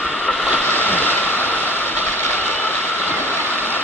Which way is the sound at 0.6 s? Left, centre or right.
Left.